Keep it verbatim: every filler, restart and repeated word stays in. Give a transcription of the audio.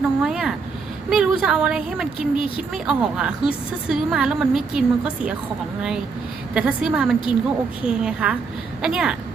น้อยอ่ะ ไม่รู้จะเอาอะไรให้มันกินดีคิดไม่ออกอ่ะ คือซื้อมาแล้วมันไม่กินมันก็เสียของไง แต่ถ้าซื้อมามันกินก็โอเคไงคะอันเนี้ย